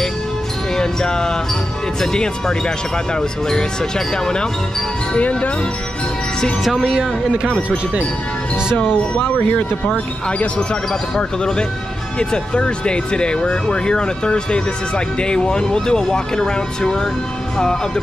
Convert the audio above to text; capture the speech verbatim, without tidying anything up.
And uh, it's a dance party mashup. I thought it was hilarious. So check that one out. And uh, see, tell me uh, in the comments what you think. So while we're here at the park, I guess we'll talk about the park a little bit. It's a Thursday today. We're, we're here on a Thursday. This is like day one. We'll do a walking around tour uh, of the